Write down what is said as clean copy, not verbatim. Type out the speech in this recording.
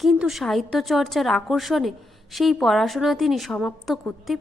কিন্তু সাহিত্য চর্চার আকর্ষণে সেই পড়াশোনা তিনি সমাপ্ত করতে।